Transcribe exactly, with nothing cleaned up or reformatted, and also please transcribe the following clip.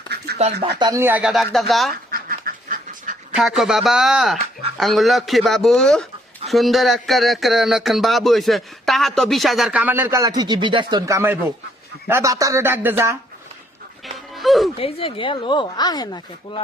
তার বাতার নিয়ে আগা ডাক দাদা। থাকো বাবা, আঙ্গুল লক্ষ্মী বাবু, সুন্দর একটা একটা নখান বাবু হয়েছে। তাহা তো বিশ হাজার কামানের কালা ঠিকই বিদেশ তন কামাইবো। এ বাতারে ডাক দে যা। এই যে গেল, আহে না কে পোলা।